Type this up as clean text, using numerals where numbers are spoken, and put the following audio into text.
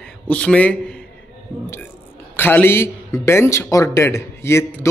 उसमें खाली बेंच और डेड ये दो।